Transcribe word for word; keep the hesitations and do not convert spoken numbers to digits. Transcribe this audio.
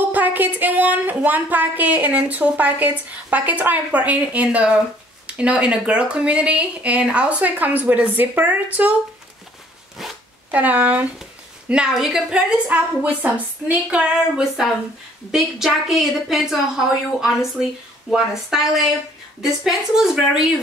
Packets in one, one packet and then two packets. Packets are important in the, you know, in a girl community. And also it comes with a zipper too. Ta-da! Now you can pair this up with some sneaker, with some big jacket. It depends on how you honestly want to style it. This pants was very